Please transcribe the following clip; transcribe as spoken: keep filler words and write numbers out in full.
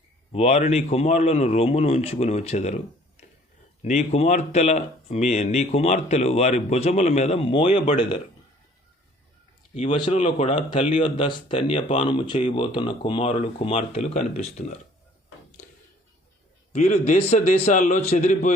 వారు నీ కుమారులను రొమ్మును ఉంచుకుని వచ్చెదరు, నీ కుమార్తెల మీ నీ కుమార్తెలు వారి భుజముల మీద మోయబడెదరు. ఈ వచనంలో కూడా తల్లి యొద్ద స్తన్యపానము చేయబోతున్న కుమారులు, కుమార్తెలు కనిపిస్తున్నారు. వీరు దేశ దేశాల్లో చెదిరిపోయి.